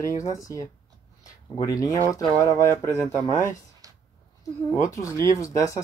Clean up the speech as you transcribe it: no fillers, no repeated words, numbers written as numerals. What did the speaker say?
Quadrinhos na Cia. O Gorilinha outra hora vai apresentar mais outros livros dessa